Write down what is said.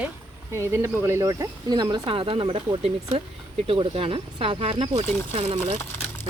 ഇതിന്റെ മുകളിലോട്ട് ഇനി നമ്മൾ സാധാ നമ്മുടെ പോട്ടി മിക്സ് ഇട്ട് കൊടുക്കുകയാണ്. സാധാരണ പോട്ടി മിക്സാണ് നമ്മൾ.